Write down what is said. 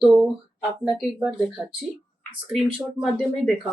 তো আপনাকে একবার দেখাচ্ছি, স্ক্রিনশট মাধ্যমে দেখাবো।